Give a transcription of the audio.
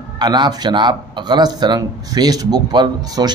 अनाप शनाप गलत सरंग फेसबुक पर सोशल।